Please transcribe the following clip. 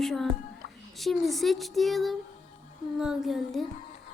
Şu an. Şimdi seç diyelim. Bunlar geldi.